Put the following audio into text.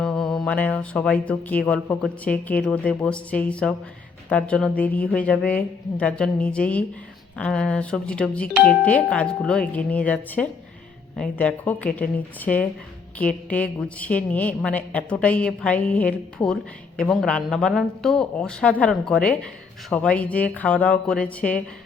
মানে সবাই তো কে গল্প করছে, কে রোদে বসছে, এইসব, তার জন্য দেরি হয়ে যাবে। যার জন্য নিজেই সবজি টবজি কেটে কাজগুলো এগিয়ে নিয়ে যাচ্ছে। এই দেখো কেটে নিচ্ছে, কেটে গুছিয়ে নিয়ে, মানে এতটাই এ ভাই হেল্পফুল এবং রান্নাবান্না তো অসাধারণ করে। সবাই যে খাওয়া দাওয়া করেছে।